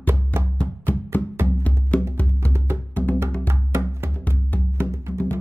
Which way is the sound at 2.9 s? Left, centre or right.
Left.